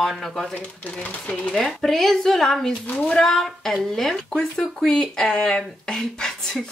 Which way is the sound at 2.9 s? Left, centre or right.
Left.